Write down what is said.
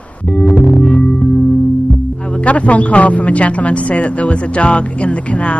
I got a phone call from a gentleman to say that there was a dog in the canal.